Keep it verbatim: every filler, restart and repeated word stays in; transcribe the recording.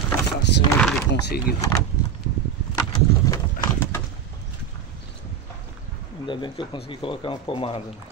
A façanha que ele conseguiu. Ainda bem que eu consegui colocar uma pomada, né?